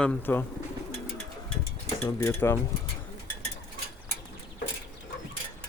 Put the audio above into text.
To sobie tam.